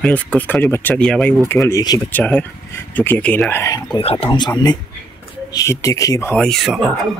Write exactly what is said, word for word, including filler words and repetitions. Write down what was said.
भाई उसको उसका जो बच्चा दिया भाई वो केवल एक ही बच्चा है जो कि अकेला है। आपको दिखाता हूँ सामने, ये देखिए भाई साहब।